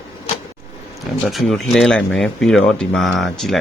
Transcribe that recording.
ဘက်ထရီကိုလှဲလိုက်မယ်ပြီးတော့ဒီမှာကြည့်လိုက်။